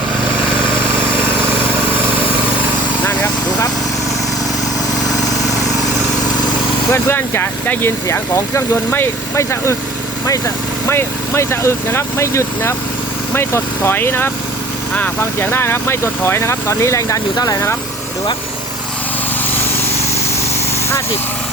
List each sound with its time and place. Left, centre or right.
3.0 s a sound: left
6.9 s speech: left
10.8 s speech: left
17.3 s speech: left